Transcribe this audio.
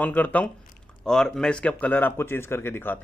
On करता हूँ और मैं इसके अब कलर आपको चेंज करके दिखाता हूँ।